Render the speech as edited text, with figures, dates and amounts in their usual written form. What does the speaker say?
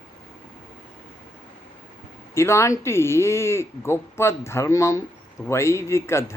ఇలాంటి గొప్ప ధర్మం, వైదిక.